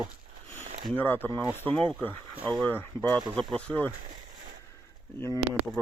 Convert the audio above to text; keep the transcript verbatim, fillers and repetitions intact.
Генераторна установка, але багато запросили. І ми попросили.